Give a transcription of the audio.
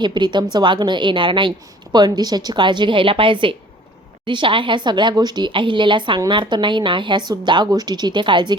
हे प्रीतमचं वागणं येणार नाही, पण दिशाची काळजी घ्यायला पाहिजे. दिशा ह्या सगळ्या गोष्टी अहिल्याला सांगणार तर नाही ना, ह्या सुद्धा गोष्टीची इथे काळजी.